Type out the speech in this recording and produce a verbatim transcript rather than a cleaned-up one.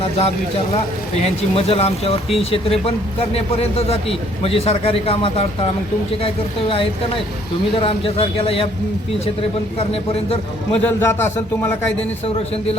जाब विचारला तर ह्यांची मजल आमच्यावर तीनशे त्रेपन्न करण्यापर्यंत जाती, म्हणजे सरकारी कामात अडथळा. मग तुमचे काय कर्तव्य आहेत का नाही? तुम्ही जर आमच्यासारख्याला ह्या तीनशे त्रेपन्न करण्यापर्यंत जर मजल जात असेल, तुम्हाला कायद्याने संरक्षण दिलं.